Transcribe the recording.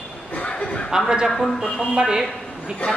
আমরা যখন প্রথমবারে দীক্ষা